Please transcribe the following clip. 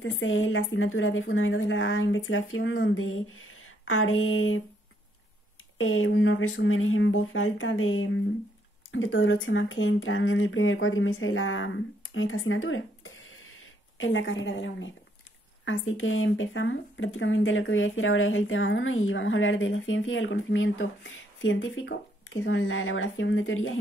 Esta es la asignatura de Fundamentos de la Investigación, donde haré unos resúmenes en voz alta de todos los temas que entran en el primer cuatrimestre en esta asignatura, en la carrera de la UNED. Así que empezamos. Prácticamente lo que voy a decir ahora es el tema 1 y vamos a hablar de la ciencia y el conocimiento científico, que son la elaboración de teorías.